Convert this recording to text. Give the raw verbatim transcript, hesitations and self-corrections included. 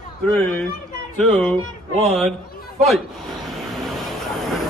Three, two, one, fight!